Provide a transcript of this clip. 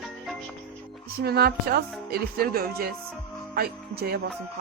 Şimdi ne yapacağız? Elifleri döveceğiz. Ay, C'ye basın.